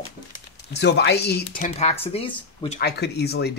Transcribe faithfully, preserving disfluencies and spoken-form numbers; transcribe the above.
So if I eat ten packs of these, which I could easily do,